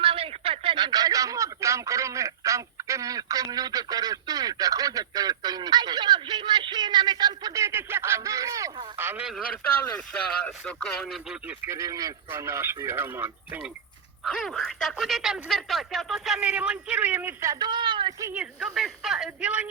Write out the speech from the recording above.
Малих пацанів. Кажу, Так, а там, хлопці, там тим містком люди користуються, ходять через той місток. а як же й машинами там подивитись, яка дорога. А ви зверталися до кого-небудь із керівництва нашої громади чи ні? Хух, та куди там звертатися? Ото самі ремонтуємо і все. До тієї, до Білоні.